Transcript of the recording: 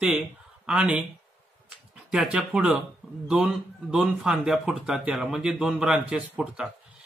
ते, आणि त्याच्या पुढं दोन दोन फांद्या फुटतात त्याला, म्हणजे दोन ब्रांचेस फुटतात.